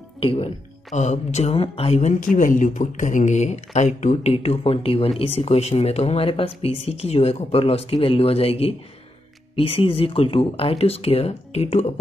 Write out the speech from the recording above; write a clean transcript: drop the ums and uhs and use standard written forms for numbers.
T1। अब जब हम I1 की वैल्यू पुट करेंगे I2 T2 upon T1 इस इक्वेशन में, तो हमारे पास PC की जो है कॉपर लॉस की वैल्यू आ जाएगी PC is equal to I2 square T2।